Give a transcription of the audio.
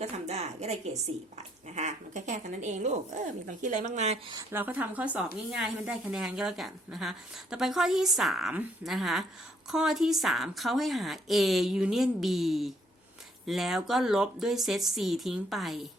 ก็ทำได้ก็ได้เกรด4ไปนะคะ มันแค่แค่นั้นเองลูก เออไม่ต้องคิดอะไรมากมาย เราก็ทำข้อสอบง่ายๆให้มันได้คะแนนก็แล้วกันนะคะ ต่อไปข้อที่3นะคะ ข้อที่ 3เขาให้หา A union B แล้วก็ลบด้วยเซต C ทิ้งไป